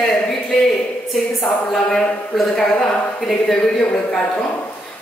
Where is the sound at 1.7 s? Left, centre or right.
Centre.